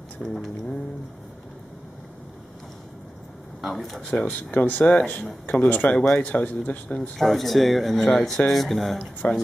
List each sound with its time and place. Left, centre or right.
0.2 s a sound: centre
3.6 s speech: centre
4.1 s speech: left
6.9 s speech: centre
9.2 s speech: left